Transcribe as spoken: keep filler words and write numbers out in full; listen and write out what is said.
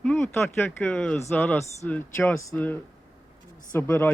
Ну, так як е, зараз е, час е, собираю.